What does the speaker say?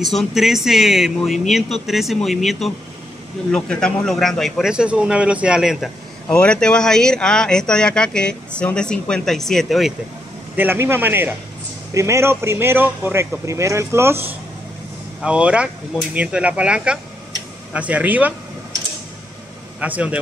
Y son 13 movimientos, 13 movimientos los que estamos logrando ahí. Por eso es una velocidad lenta. Ahora te vas a ir a esta de acá que son de 57, ¿oíste? De la misma manera. Primero, correcto. Primero el clutch. Ahora el movimiento de la palanca hacia arriba, hacia donde